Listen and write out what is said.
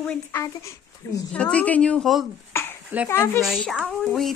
Shotzi, can you hold left and right? Wait.